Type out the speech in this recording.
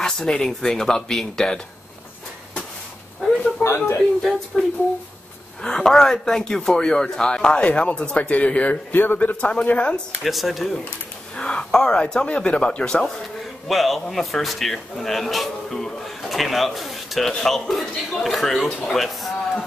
Fascinating thing about being dead. I think the part about being dead's pretty cool. Alright, thank you for your time. Hi, Hamilton Spectator here. Do you have a bit of time on your hands? Yes, I do. Alright, tell me a bit about yourself. Well, I'm a first year Nedge who came out to help the crew with